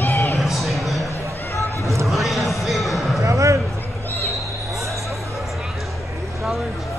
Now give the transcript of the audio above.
Red singlet, Urijah Faber. Challenge. Challenge.